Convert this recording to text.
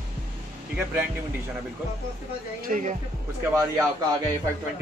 ठीक है, brand new condition है बिल्कुल। ठीक है। उसके बाद ये आपका आ गया A520।